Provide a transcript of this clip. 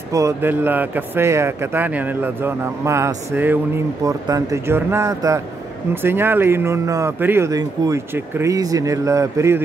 Del caffè a Catania nella zona MAS è un'importante giornata, un segnale in un periodo in cui c'è crisi, nel periodo